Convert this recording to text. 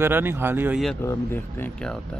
वगैरह नहीं खाली हुई है, तो हम देखते हैं क्या होता है।